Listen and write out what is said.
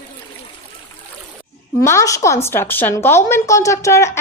Mass construction, government contractor.